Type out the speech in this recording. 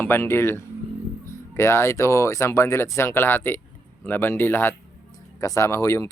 Bandil. Kaya ito ho, isang bandil at isang kalahati na bandil lahat. Kasama ho yung